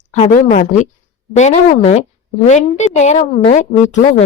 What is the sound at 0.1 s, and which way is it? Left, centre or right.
A woman's voice, left.